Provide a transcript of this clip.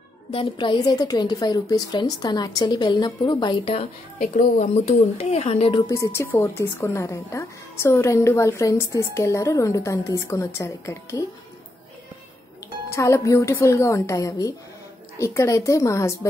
దాని ప్రైస్ అయితే 25 rupees friends. తను యాక్చువల్లీ వెళ్ళినప్పుడు బయట ఎక్కడో అమ్ముతూ ఉంటే 100 రూపీస్ ఇచ్చి 4 తీసుకున్నారంట. సో 2 వాళ్ళ ఫ్రెండ్స్ తీసుకెళ్లారు, 2 తను తీసుకొని వచ్చారు ఇక్కడికి. చాలా బ్యూటిఫుల్గా ఉంటాయి అవి. ఇక్కడైతే మా హస్బెండ్.